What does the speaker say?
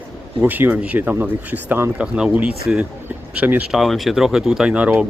Głosiłem dzisiaj tam na tych przystankach, na ulicy. Przemieszczałem się trochę tutaj na rogu.